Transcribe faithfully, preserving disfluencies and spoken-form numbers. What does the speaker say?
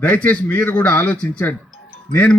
దయచేసి మీరు కూడా ఆలోచించండి. నేను.